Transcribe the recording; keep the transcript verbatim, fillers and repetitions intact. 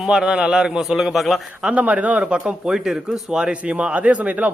சும்மா இருந்தா நல்லா இருக்குமா சொல்லுங்க பார்க்கலாம். அந்த மாதிரி தான் ஒரு பக்கம் போயிட்டு இருக்கு சுவாரஸ்யமா. அதே சமயத்துல.